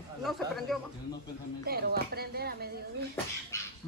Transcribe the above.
No se prendió más. Pero va a prender a mediodía.